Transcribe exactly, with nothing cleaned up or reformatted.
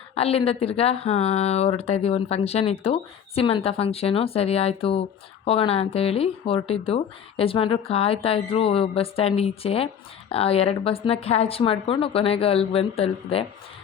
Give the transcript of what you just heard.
ಅಲ್ಲಿಂದ ತಿರ್ಗಾ ಹೊರಡ್ತಾ ಇದ್ದೀವಿ. ಒಂದು ಫಂಕ್ಷನ್ ಇತ್ತು, ಸೀಮಂತ ಫಂಕ್ಷನು. ಸರಿ ಆಯಿತು ಹೋಗೋಣ ಅಂತ ಹೇಳಿ ಹೊರಟಿದ್ದು. ಯಜಮಾನ್ರು ಕಾಯ್ತಾಯಿದ್ರು ಬಸ್ ಸ್ಟ್ಯಾಂಡ್ ಈಚೆ. ಎರಡು ಬಸ್ನ ಕ್ಯಾಚ್ ಮಾಡಿಕೊಂಡು ಕೊನೆಗೆ ಅಲ್ಲಿಗೆ ಬಂದು ತಲುಪಿದೆ.